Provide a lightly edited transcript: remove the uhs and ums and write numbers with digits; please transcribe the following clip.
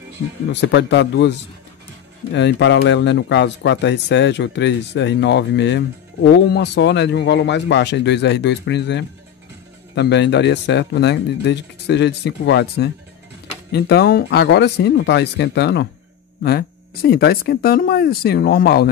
Você pode estar duas em paralelo, né? No caso 4R7 ou 3R9 mesmo, ou uma só, né? De um valor mais baixo, aí 2R2, por exemplo, também daria certo, né? Desde que seja de 5 watts, né? Então agora sim, não tá esquentando, né? Sim, tá esquentando, mas assim, normal, né?